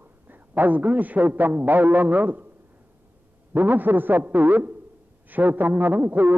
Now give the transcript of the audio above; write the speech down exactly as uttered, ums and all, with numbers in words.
Azgın şeytan bağlanır. Bunu fırsat deyip şeytanların kovulması.